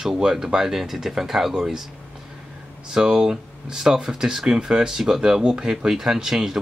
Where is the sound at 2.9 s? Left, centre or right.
Centre.